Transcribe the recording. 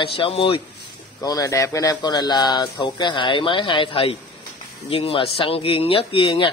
60. Con này đẹp anh em, con này là thuộc cái hệ máy hai thì nhưng mà xăng riêng nhất riêng nha.